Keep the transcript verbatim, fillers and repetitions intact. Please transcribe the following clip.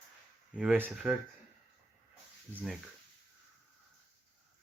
І весь ефект зник.